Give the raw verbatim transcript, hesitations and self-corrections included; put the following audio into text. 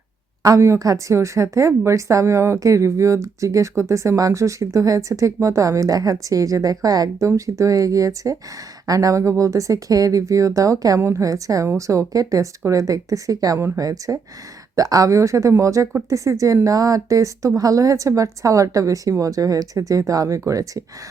আমিও খাচ্ছি ওর সাথে, বাট আমি আমাকে রিভিউ জিজ্ঞেস করতেছে মাংস সিদ্ধ হয়েছে ঠিক মতো। আমি দেখাচ্ছি, এই যে দেখো একদম সিদ্ধ হয়ে গিয়েছে। অ্যান্ড আমাকে বলতেছে খেয়ে রিভিউ দাও কেমন হয়েছে। আমি বলছি ওকে, টেস্ট করে দেখতেছি কেমন হয়েছে। তো আমি ওর সাথে মজা করতেছি যে না, টেস্ট তো ভালো হয়েছে, বাট সালাডটা বেশি মজা হয়েছে যেহেতু আমি করেছি।